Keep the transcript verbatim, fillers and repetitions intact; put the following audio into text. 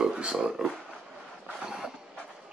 Focus on it. Oh.